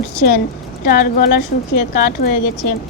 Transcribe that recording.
উঠছেন। তার গলা শুকিয়ে কাঠ হয়ে গেছে।